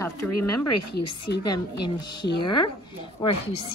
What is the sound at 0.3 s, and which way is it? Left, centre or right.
Speech, left.